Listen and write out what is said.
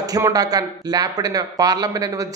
സഖ്യമുണ്ടാക്കാൻ ലാപ്പിഡിന് parliament അനുവദിച്ച.